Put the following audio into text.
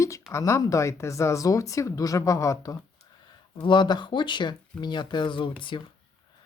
А нам дайте, за азовців дуже багато. Влада хоче міняти азовців.